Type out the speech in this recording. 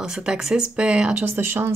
Să te axezi pe această șansă.